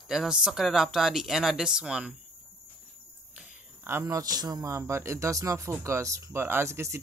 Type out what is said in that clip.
There's a socket adapter at the end of this one. I'm not sure, man, but it does not focus. But as you can see,